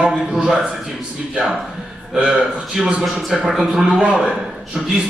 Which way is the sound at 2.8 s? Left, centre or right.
Centre.